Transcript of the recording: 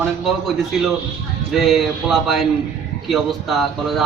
অনেকভাবে কইতেছিল যে পোলাপাইন কি অবস্থা কলেজে।